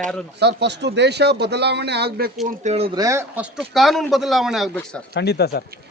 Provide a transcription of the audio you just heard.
Sir, first ದೇಶ ಬದಲಾವಣೆ ಆಗ್ಬೇಕು ಅಂತ ಹೇಳಿದ್ರೆ ಫಸ್ಟ್ ಕಾನೂನು ಬದಲಾವಣೆ ಆಗ್ಬೇಕು ಸರ್. ಖಂಡಿತ ಸರ್.